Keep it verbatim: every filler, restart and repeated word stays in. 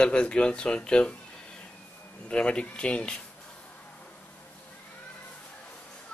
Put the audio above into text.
Has given such a dramatic change.